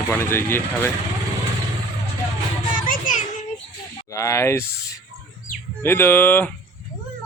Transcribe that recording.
પણ જઈએ હવે. ગાઈસ, લીધો.